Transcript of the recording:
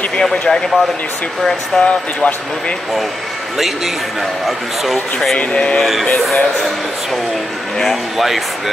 Keeping up with Dragon Ball, the new Super and stuff? Did you watch the movie? Well, lately, no. I've been so consumed Training, with business. And this whole new life that.